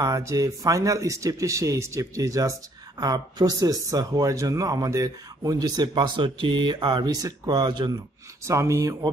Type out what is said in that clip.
যে ফাইনাল স্টেপটি, সেই স্টেপটি just process হওয়ার জন্য, আমাদের উইন্ডোজের পাসওয়ার্ডটি রিসেট করার জন্য। সো আমি